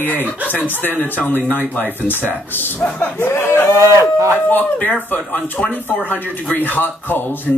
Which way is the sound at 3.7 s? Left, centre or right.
Right.